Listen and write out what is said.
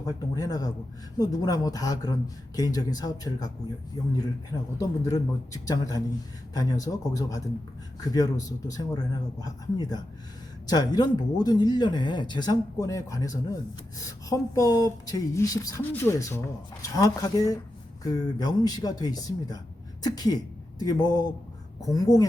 활동을 해나가고 뭐 누구나 뭐 다 그런 개인적인 사업체를 갖고 영리를 해나가고 어떤 분들은 뭐 직장을 다녀서 거기서 받은 급여로서 또 생활을 해나가고 합니다. 자, 이런 모든 일련의 재산권에 관해서는 헌법 제23조에서 정확하게 그 명시가 돼 있습니다. 특히 뭐 공공의